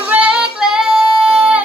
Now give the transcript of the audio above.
Reckless.